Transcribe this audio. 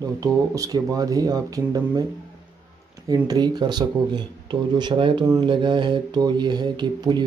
तो उसके बाद ही आप किंगडम में एंट्री कर सकोगे। तो जो शराइत उन्होंने लगाया है तो ये है कि पुली।